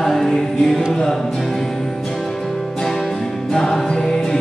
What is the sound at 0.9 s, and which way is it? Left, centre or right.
Music, centre.